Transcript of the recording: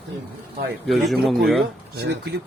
Hayır. Göz yumulmuyor. Klipleri koyuyor. Şimdi klip.